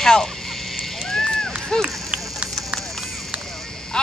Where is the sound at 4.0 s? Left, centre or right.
Centre.